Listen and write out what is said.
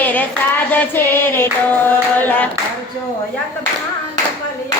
રે સાદ છે રે લોલ. કરજો યતમાન.